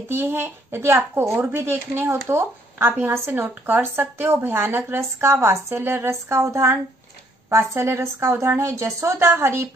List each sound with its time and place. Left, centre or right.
0.1 s a child's voice: right
6.4 s a woman's voice: right
7.4 s a child's voice: right